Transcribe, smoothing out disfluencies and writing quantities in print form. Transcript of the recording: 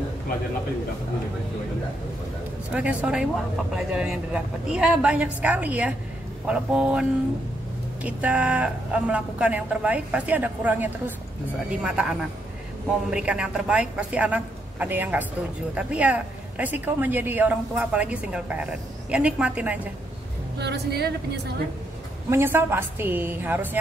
Pelajaran apa yang didapat dari peristiwa ini? Sebagai seorang ibu, apa pelajaran yang didapat? Iya, banyak sekali ya. Walaupun kita melakukan yang terbaik, pasti ada kurangnya terus di mata anak. Mau memberikan yang terbaik, pasti anak ada yang nggak setuju. Tapi ya resiko menjadi orang tua, apalagi single parent, ya nikmatin aja. Laura sendiri ada penyesalan? Menyesal pasti, harusnya.